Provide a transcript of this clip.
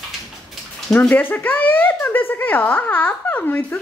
Não deixa cair, não deixa cair. Ó, Rafa, muito